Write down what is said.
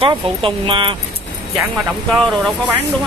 Có phụ tùng mà dạng mà động cơ rồi đâu có bán đúng.